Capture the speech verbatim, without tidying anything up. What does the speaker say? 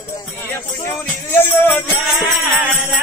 ఏ పుణ్యం నీది.